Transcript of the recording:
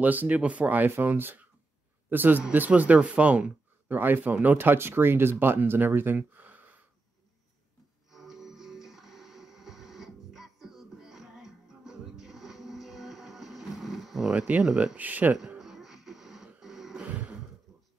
Listen to before iPhones. This was their phone, their iPhone. No touchscreen, just buttons and everything. Although at the end of it, shit.